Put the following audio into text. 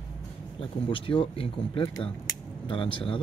La combustió incompleta de l'encenedor.